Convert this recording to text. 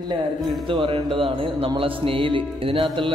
കാര്യത്തിൽ എടുത്തു പറയേണ്ടതാണ് നമ്മളെ സ്നെയിൽ. ഇതിനകത്തുള്ള.